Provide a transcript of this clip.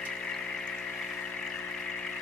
(no speech)